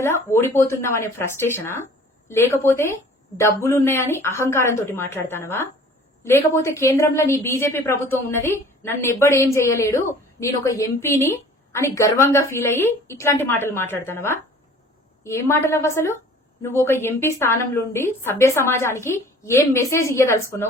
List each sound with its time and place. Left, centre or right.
0.0 s a woman's voice: centre